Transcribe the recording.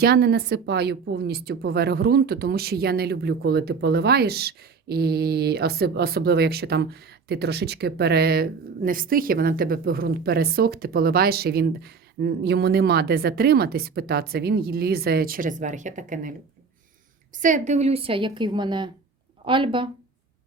Я не насипаю повністю поверх ґрунту, тому що я не люблю, коли ти поливаєш, і особливо, якщо там ти трошечки не встиг, і вона в тебе ґрунт пересох, ти поливаєш, і йому нема де затриматись, впитатися, він лізе через верх. Я таке не люблю. Все, дивлюся, який в мене альба.